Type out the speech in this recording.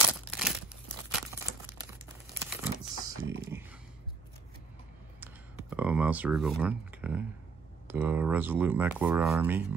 Let's see. Oh, Mouse Reborn. Okay. The Resolute Meklord Army.